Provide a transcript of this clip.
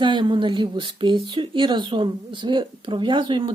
Даємо на ліву спицю і разом пров'язуємо.